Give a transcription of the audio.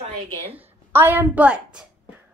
Try again. I am butt.